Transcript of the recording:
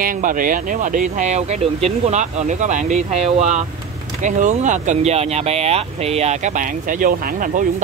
Ngang Bà Rịa nếu mà đi theo cái đường chính của nó, còn nếu các bạn đi theo cái hướng Cần Giờ Nhà Bè thì các bạn sẽ vô thẳng thành phố Vũng.